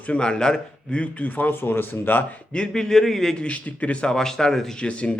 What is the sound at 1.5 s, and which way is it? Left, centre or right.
Speech, left.